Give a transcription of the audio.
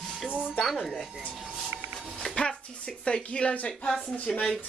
This is Stannah lift. Capacity 6 to 8 kilos, 8 persons, you're made.